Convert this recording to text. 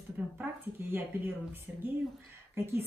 Приступим к практике. Я апеллирую к Сергею. Какие